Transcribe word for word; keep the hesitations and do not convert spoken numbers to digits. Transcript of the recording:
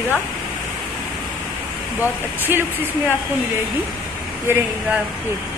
बहुत अच्छी लुक्स इसमें आपको मिलेगी। ये रहेगा आपके।